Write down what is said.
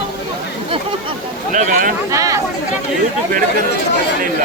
என்னக்கா, யூடியூப் எடுக்கிறது பிரச்சனை இல்லை.